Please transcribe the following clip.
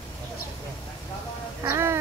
Hi.